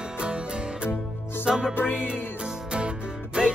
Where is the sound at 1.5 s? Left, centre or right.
Centre.